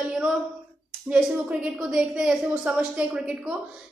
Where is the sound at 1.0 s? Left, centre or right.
Centre.